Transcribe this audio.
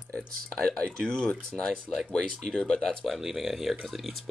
It's nice, like Waste Eater, but that's why I'm leaving it here, because it eats